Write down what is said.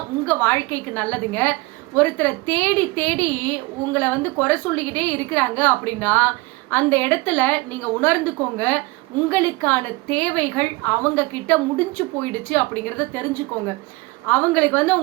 உங்க வாழ்க்கைக்கு நல்லதுங்க. ஒருத்தரை தேடி தேடி உங்களை வந்து குறை சொல்லிக்கிட்டே இருக்கிறாங்க அப்படின்னா அந்த இடத்துல நீங்க உணர்ந்துக்கோங்க, உங்களுக்கான தேவைகள் அவங்க கிட்ட முடிஞ்சு போயிடுச்சு அப்படிங்கிறத தெரிஞ்சுக்கோங்க. அவங்களுக்கு வந்து.